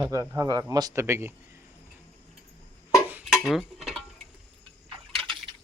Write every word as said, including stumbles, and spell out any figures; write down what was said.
खांगळा मस्तपैकी. हम्म.